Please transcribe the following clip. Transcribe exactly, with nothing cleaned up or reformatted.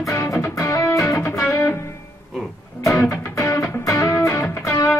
うん。